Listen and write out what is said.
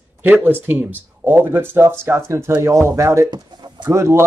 Hitless teams, all the good stuff. Scott's going to tell you all about it. Good luck.